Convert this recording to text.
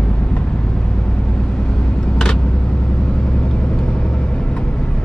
(no speech)